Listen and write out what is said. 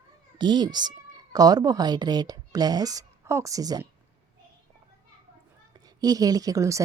Gives carbohydrate plus oxygen. ಈ ಹೇಳಿಕೆಗಳು.